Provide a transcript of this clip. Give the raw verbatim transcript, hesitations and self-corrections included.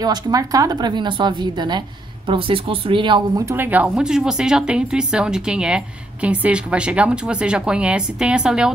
Eu acho que marcada pra vir na sua vida, né? Pra vocês construírem algo muito legal. Muitos de vocês já têm intuição de quem é, quem seja que vai chegar. Muitos de vocês já conhecem, tem essa lealdade.